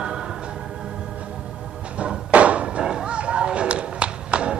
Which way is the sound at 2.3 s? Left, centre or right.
Right.